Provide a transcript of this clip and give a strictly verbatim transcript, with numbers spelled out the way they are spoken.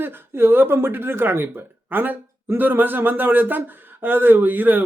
ஏப்பம் விட்டுட்டு இருக்கிறாங்க இப்போ. ஆனால் இந்த ஒரு மனுஷன் வந்தபடியே தான் அதாவது இர.